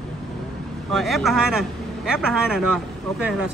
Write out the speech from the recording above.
Rồi F là 2 này, F là 2 này rồi. Ok là.